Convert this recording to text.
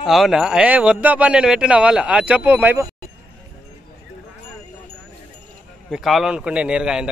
అవునా? ఏ వద్దాపా, నేను పెట్టిన వాళ్ళు. చెప్పు మైబు. మీకు కావాలనుకుంటే నేరుగా ఆయన.